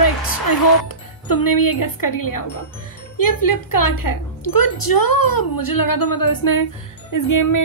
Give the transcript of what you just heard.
I hope तुमने भी ये गेस कर ही लिया होगा। ये फ्लिपकार्ट है। Good job. मुझे लगा था मैं तो इसमें इस गेम में।